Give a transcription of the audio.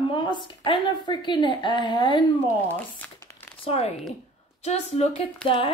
Mask and a freaking hand mask. Sorry. Just look at that.